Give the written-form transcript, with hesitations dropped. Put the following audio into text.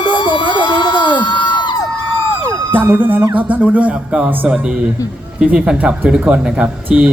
ด้วยบอกไม้บอกมือมาหน่อย ด้านนู้นด้วยนะน้องครับด้านนู้นด้วย ครับก็สวัสดีพี่ๆแฟนคลับทุกๆคนนะครับที่